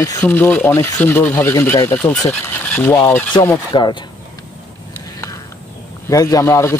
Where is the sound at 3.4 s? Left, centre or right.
Left.